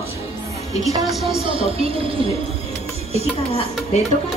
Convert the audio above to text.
激辛ソースをトッピングできる激辛レッドカレー。